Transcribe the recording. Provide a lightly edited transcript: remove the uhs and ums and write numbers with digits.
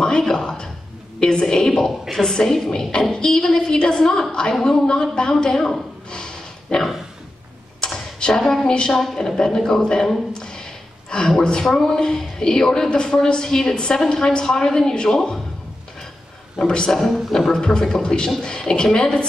My God is able to save me. And even if he does not, I will not bow down. Now, Shadrach, Meshach, and Abednego then were thrown. He ordered the furnace heated 7 times hotter than usual. Number 7, number of perfect completion, and commanded